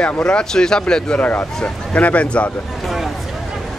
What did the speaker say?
Abbiamo un ragazzo disabile e due ragazze. Che ne pensate?